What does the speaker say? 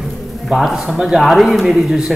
बात समझ आ रही है मेरी जो?